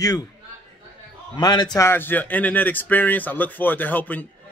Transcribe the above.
You monetize your internet experience. I look forward to helping.